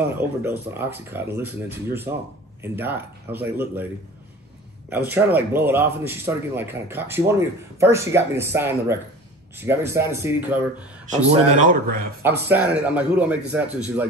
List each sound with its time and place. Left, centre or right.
0.2 s speech: centre
4.8 s speech: centre
11.1 s speech: right
12.2 s speech: centre